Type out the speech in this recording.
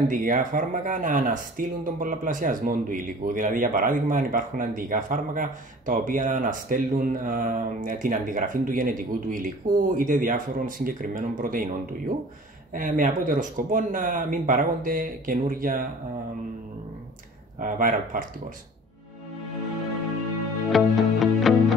Αντιϊκά φάρμακα να αναστείλουν τον πολλαπλασιασμό του υλικού. Δηλαδή, για παράδειγμα, αν υπάρχουν αντιϊκά φάρμακα τα οποία να αναστέλουν την αντιγραφή του γενετικού του υλικού είτε διάφορων συγκεκριμένων πρωτεϊνών του ιού, με απότερο σκοπό να μην παράγονται καινούργια viral particles.